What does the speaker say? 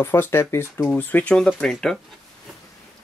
The first step is to switch on the printer.